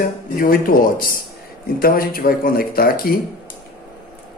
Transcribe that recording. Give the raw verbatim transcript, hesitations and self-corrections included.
De oito watts. Então a gente vai conectar aqui.